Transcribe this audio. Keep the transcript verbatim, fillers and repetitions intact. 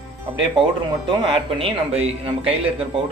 அப்படியே பவுட்ரு மட்டும் ஆட் பண்ணி நம்ம நம்ம கையில் இருக்கிற பவுட்ரு.